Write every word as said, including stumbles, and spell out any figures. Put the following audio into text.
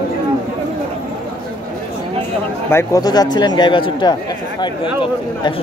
ভাই কত যাচ্ছিলেন গাই বাছুরটা? একশো।